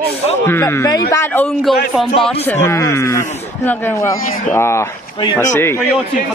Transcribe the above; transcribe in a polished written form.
Very bad own goal from Barton. Not going well. Ah, I see.